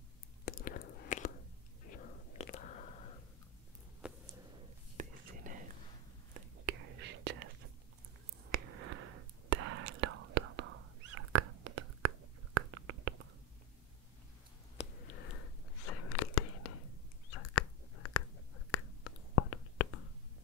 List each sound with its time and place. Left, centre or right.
0.5 s whispering: left
2.3 s whispering: left
4.0 s a sound: centre
4.9 s whispering: right
6.6 s whispering: right
8.8 s a sound: right
9.6 s whispering: right
9.9 s whispering: right
12.5 s a sound: right
15.9 s whispering: left
17.3 s chewing: left
18.7 s whispering: left